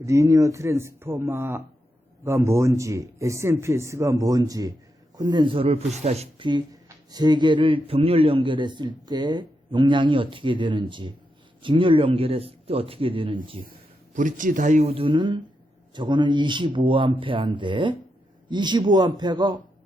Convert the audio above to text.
Linear transformer가 뭔지, SMPS가 뭔지, 콘덴서를 보시다시피 세 개를 병렬 연결했을 때 용량이 어떻게 되는지, 직렬 연결했을 때 어떻게 되는지, bridge 다이오드는 저거는 25A인데 25A가